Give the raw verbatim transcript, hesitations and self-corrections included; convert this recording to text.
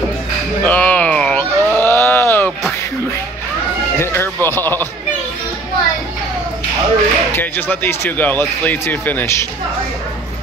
Oh, oh. Hit her ball. Okay, just let these two go. Let these two finish.